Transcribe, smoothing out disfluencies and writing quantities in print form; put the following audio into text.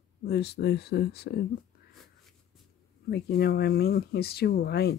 Loose, loose, loose. Like, you know what I mean? He's too wide.